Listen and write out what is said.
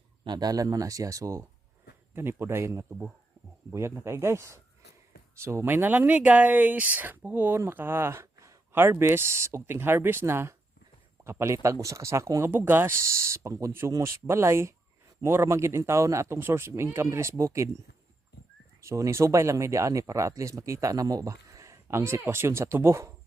Nadalan man na siya, so kani po dayon nga tubo. Oh, buyag na kay, guys. So may na lang ni, guys. Puhon maka harvest ug ting harvest na, makapalitag usa ka sako nga bugas pangkonsumos balay. Mura man gyud intawon na atong source of income diri sa bukid. So ni subay lang may diani para at least makita na mo ba ang sitwasyon sa tubo.